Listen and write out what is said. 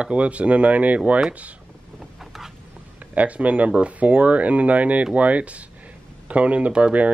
Apocalypse in a 9/8 white. X-Men number 4 in a 9/8 white. Conan the Barbarian.